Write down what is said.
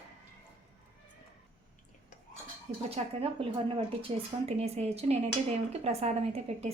ఇప్పుడు చక్కగా పులిహోరను వడ్డించేసుకొని తినేసేయచ్చు. నేనైతే దేవుడికి ప్రసాదం అయితే పెట్టేసి.